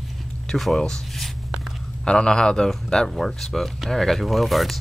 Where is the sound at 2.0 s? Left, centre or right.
Centre.